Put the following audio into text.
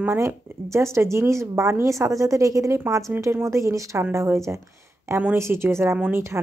মানে জাস্ট জিনিস বানিয়ে সাথে সাথে রেখে দিলে 5 মিনিটের মধ্যে জিনিস ঠান্ডা হয়ে যায়, এমনই সিচুয়েশান, এমনই ঠান্ডা।